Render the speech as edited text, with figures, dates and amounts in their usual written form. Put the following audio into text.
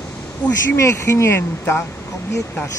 Uśmiechnięta kobieta.